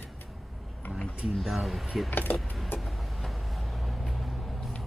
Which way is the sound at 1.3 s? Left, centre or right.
Centre.